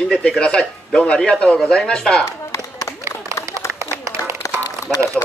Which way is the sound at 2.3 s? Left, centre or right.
Left.